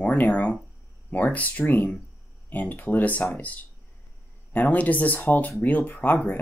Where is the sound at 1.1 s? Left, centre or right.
Left.